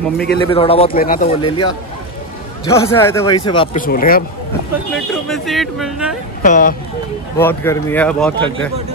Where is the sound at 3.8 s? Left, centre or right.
Left.